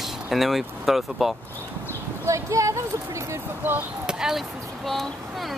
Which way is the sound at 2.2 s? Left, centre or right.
Right.